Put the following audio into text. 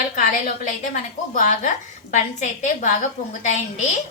కాలే లోపల అయితే మనకు బాగా బన్స్ అయితే బాగా పొంగుతాయండి.